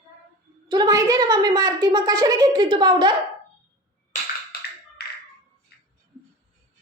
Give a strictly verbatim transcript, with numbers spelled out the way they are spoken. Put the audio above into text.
तुला माहिती आहे ना मम्मी मारती, मग कशाला घेतली तू पावडर?